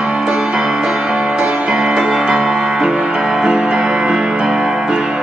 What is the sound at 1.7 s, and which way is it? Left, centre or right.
Music, centre.